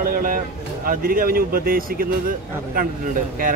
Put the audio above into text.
ആളുകളെ അതിര് കവിഞ്ഞ് ഉപദേശിക്കുന്നത് കണ്ടിട്ടുണ്ട്.